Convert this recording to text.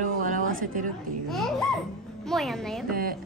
を笑わせてるっていう。もうやんないよ。で。